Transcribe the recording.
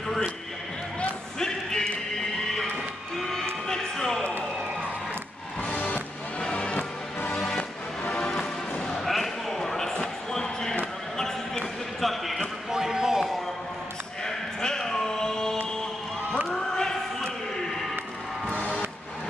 3, Sydney Mitchell. At forward, a 6'1 junior from Lexington, Kentucky, number 44, Chantel Presley.